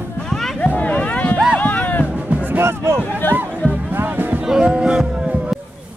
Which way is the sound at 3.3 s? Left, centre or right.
Right.